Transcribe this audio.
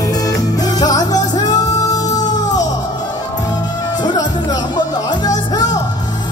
자, 안녕하세요. 소리 안 들려요. 한 번 더. 안녕하세요.